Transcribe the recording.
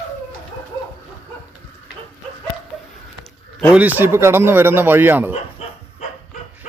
Police jeep കടന്നു വരുന്ന വഴിയാണിത്.